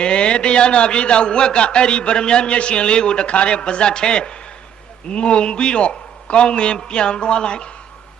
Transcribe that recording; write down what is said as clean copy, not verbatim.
တရားနာပရိသတ် ဝက်ကအဲ့ဒီပတ္တမြား မြက်ရှင်လေးကို တခါတည်း ပါးစပ်ထဲငုံပြီးတော့ ကောင်းကင်ပျံသွားလိုက်။